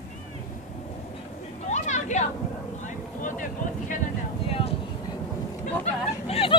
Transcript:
कौन आ गया? वो देखो।